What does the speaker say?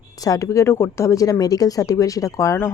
সার্টিফিকেটও করতে হবে, যেটা মেডিকেল সার্টিফিকেট সেটা করানো।